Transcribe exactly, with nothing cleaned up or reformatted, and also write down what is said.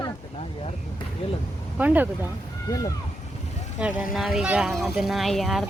ಕೊಂಡೋಗುದಾ? ನೋಡ, ನಾವೀಗ ಅದು ನಾಯಿ ಯಾರ್ದು.